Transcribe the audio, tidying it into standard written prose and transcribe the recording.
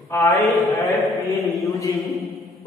I have been using.